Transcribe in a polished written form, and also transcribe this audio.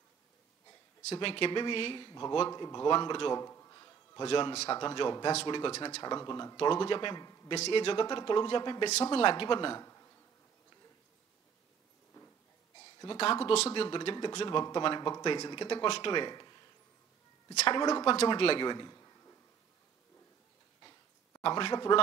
ସେଥିପାଇଁ କେବେ ବି ଭଗବାନଙ୍କର ଯେଉଁ ଭଜନ ସାଧନ ଯେଉଁ ଅଭ୍ୟାସ ଗୁଡ଼ିକ ଅଛି ନା, ଛାଡ଼ନ୍ତୁ ନା। ତଳକୁ ଯିବା ପାଇଁ ବେଶୀ, ଏ ଜଗତରେ ତଳକୁ ଯିବା ପାଇଁ ବେଶୀ ସମୟ ଲାଗିବ ନା। ସେଥିପାଇଁ କାହାକୁ ଦୋଷ ଦିଅନ୍ତୁନି। ଯେମିତି ଦେଖୁଛନ୍ତି ଭକ୍ତମାନେ ଭକ୍ତ ହେଇଛନ୍ତି କେତେ କଷ୍ଟରେ, ଛାଡ଼ିବାଟାକୁ 5 ମିନିଟ୍ ଲାଗିବନି। ଆମର ସେଟା ପୁରୁଣା।